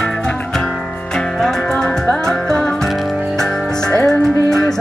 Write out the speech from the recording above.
Bum, bum, bum, bum. 7 days.